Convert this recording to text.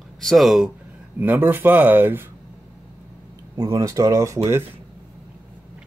So, number 5, we're going to start off with.